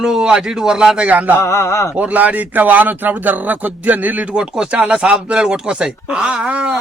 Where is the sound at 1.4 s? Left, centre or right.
Left.